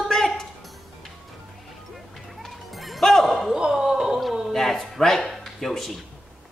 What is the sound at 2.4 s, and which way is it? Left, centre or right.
Music, centre.